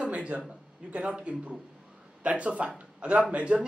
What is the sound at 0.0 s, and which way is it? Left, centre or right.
A man's voice, right.